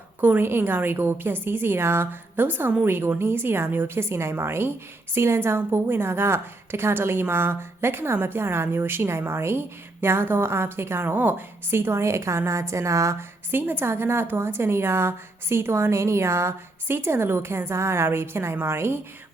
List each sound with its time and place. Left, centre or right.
0.2 s a woman's voice: right
11.7 s a woman's voice: right
13.5 s a woman's voice: right